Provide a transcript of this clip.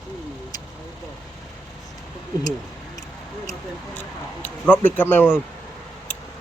รอบดึกครับแม่